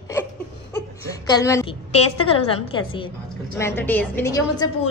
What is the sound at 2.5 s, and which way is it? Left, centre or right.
A woman's voice, centre.